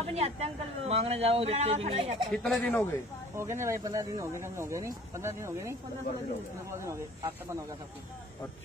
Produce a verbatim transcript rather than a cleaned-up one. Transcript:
नहीं आते अंकल। मांगने जाओ, देते भी नहीं। कितने दिन हो गए? हो गए नहीं भाई, पंद्रह दिन हो गए, कम हो गए नहीं, पंद्रह दिन हो गए नहीं, पंद्रह दिन हो गए, हफ्ता बंद हो गया सब कुछ। अच्छा।